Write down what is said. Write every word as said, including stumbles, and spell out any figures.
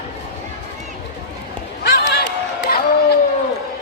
Out.